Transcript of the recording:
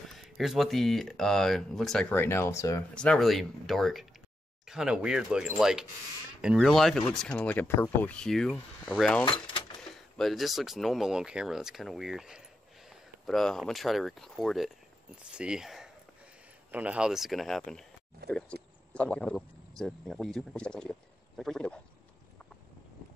Here's what the looks like right now. So it's not really dark. Kind of weird looking. Like in real life, it looks kind of like a purple hue around, but it just looks normal on camera. That's kind of weird. But I'm gonna try to record it. Let's see. I don't know how this is gonna happen. Here we go.